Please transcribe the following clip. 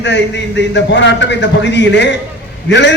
இந்த போராட்டம் இந்த பகுதியிலே நிலை.